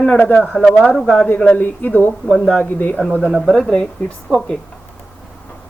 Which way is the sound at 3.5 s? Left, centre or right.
Centre.